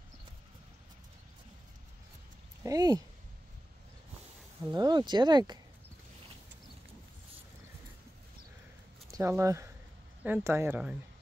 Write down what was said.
Hey. Hallo, Tjerk. Tjalle en Tyrone.